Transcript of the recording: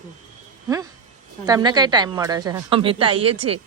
તમને કઈ ટાઈમ મળે છે? અમે તો આવીએ છીએ.